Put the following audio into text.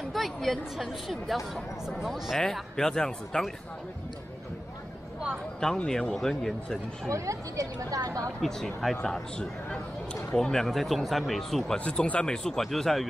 你对言承旭比较熟，什么东西啊？哎，不要这样子，当年我跟言承旭一起拍杂志，我们两个在中山美术馆，是中山美术馆，就是在。